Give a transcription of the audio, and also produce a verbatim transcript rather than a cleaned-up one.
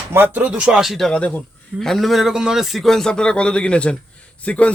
মাত্র দুশো আশি টাকা। দেখুন, হ্যান্ডলুমের এরকম ধরনের সিকোয়েন্স আপনারা কততে কিনেছেন? সিকোয়েন্স।